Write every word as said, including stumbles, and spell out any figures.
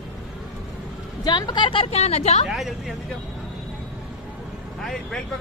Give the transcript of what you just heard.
Jump कर करके आना, जाओ। जल्दी जल्दी जाओ। हाँ, एक बेल्ट।